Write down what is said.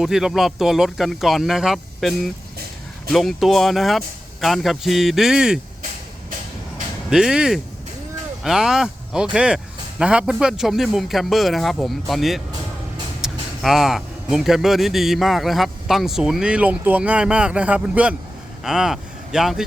ที่รอบๆตัวรถกันก่อนนะครับ เป็น ลงตัวนะครับ การขับขี่ดี ดี นะโอเคนะครับ เพื่อนๆชมที่มุม camber นะครับผมตอนนี้ มุม camber นี้ดีมากนะครับ ตั้งศูนย์นี้ลงตัวง่ายมากนะครับเพื่อนๆยางที่